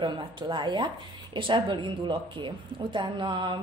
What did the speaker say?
Örömet leljek, és ebből indulok ki. Utána.